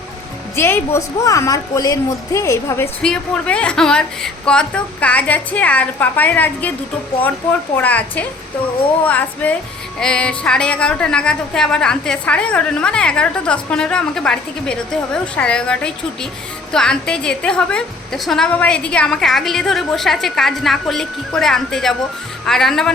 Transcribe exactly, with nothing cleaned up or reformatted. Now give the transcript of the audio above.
যেই বসবো আমার কোলের মধ্যে এইভাবে শুয়ে পড়বে। আমার কত কাজ আছে। আর পাপাইয়ের আজকে দুটো পর পর পড়া আছে, তো ও আসবে সাড়ে এগারোটা নাগাদ। ওকে আবার আনতে সাড়ে এগারোটা না, মানে এগারোটা দশ পনেরো আমাকে বাড়ি থেকে বেরোতে হবে, ও সাড়ে এগারোটায় ছুটি, তো আনতে যেতে হবে। তো সোনা বাবা এদিকে আমাকে আগলে ধরে বসে আছে, কাজ না করলে কি করে আনতে যাব। আর রান্নাবান্না।